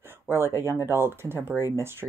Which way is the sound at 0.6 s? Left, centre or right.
Right.